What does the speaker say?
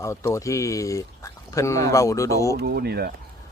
เอาตัวที่เพิ่นเว้าดู ดูนี่แหละ